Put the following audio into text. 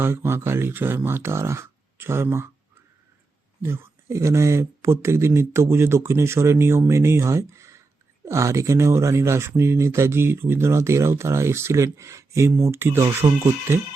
জয় মা কালী, জয় মা তারা, জয় মা। দেখুন এখানে প্রত্যেকদিন নিত্য পুজো দক্ষিণেশ্বরের নিয়ম মেনেই হয়। আর এখানেও রানী রাসমণি, নেতাজি, রবীন্দ্রনাথ এরাও তারা এসেছিলেন এই মূর্তি দর্শন করতে।